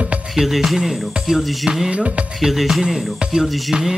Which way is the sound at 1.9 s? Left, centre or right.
Right.